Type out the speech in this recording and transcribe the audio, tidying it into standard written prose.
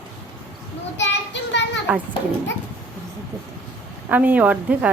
Ice cream. আমি অর্ধেক।